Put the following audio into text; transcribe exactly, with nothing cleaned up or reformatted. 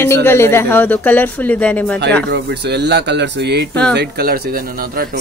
Trending ಅಲ್ಲಿ ಇದೆ. ಹೌದು, ಕಲರ್ಫುಲ್ ಇದೆ ನಿಮ್ಮ ಹತ್ರ. ಹೈಡ್ರೋ ಬೀಡ್ಸ್ ಎಲ್ಲಾ colours, A to Z colours ಇದೆ ನನ್ನ ಹತ್ರ.